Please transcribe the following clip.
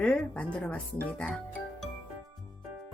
만들어 봤습니다.